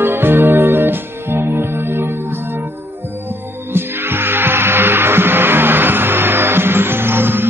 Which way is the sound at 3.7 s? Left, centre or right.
Right.